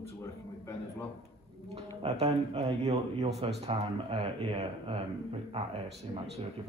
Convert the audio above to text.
To working with Ben as well. Ben, your first time here at AFC Manchester.